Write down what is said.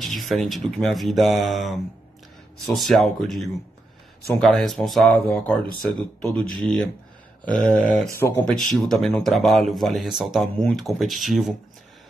Diferente do que minha vida social, que eu digo. Sou um cara responsável, acordo cedo todo dia. Sou competitivo também no trabalho, vale ressaltar, muito competitivo.